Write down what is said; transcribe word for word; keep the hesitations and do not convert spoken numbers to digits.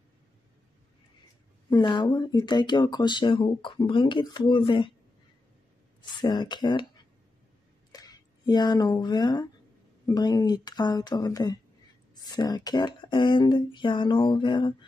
Now you take your crochet hook, bring it through the circle, yarn over, bring it out of the circle and yarn over.